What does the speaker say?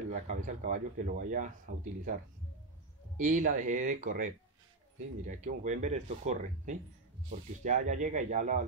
La cabeza al caballo que lo vaya a utilizar. Y la dejé de correr, ¿sí? Mira, aquí como pueden ver, esto corre, ¿sí? Porque usted ya llega y ya